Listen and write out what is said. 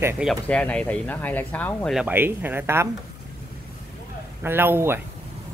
Cái dòng xe này thì nó 206, 207, 208, nó lâu rồi.